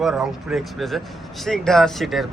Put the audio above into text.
রংপুর এক্সপ্রেসে সিগঢা সিটের।